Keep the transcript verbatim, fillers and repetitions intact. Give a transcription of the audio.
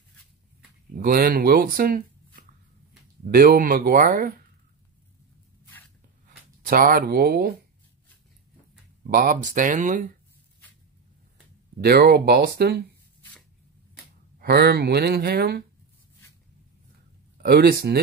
Glenn Wilson, Bill McGuire, Todd Worrell, Bob Stanley, Daryl Boston, Herm Winningham, Otis Nixon.